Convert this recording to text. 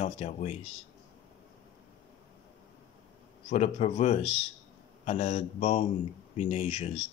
Of their ways. For the perverse and abominations.